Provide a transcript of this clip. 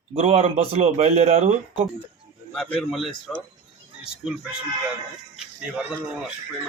గురువారం బస్సులో బయలుదేరారు. నా పేరు మల్లేశ్వరరావు, ఈ స్కూల్ ప్రెసిడెంట్ గారు. ఈ వరదలు నష్టపోయిన.